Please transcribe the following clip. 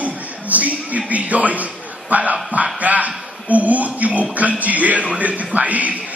20 bilhões para pagar o último candeeiro nesse país.